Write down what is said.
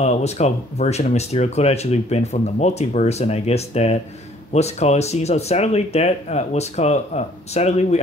What's called version of Mysterio could actually been from the multiverse, and I guess that what's called it seems sadly that what's called sadly we